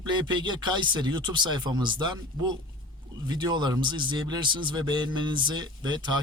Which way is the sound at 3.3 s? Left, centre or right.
Centre.